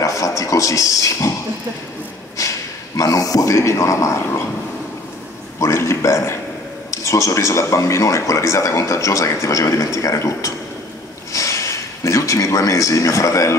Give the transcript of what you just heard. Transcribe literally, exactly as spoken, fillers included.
Faticosissimo, ma non potevi non amarlo, volergli bene. Il suo sorriso da bambinone e quella risata contagiosa che ti faceva dimenticare tutto. Negli ultimi due mesi mio fratello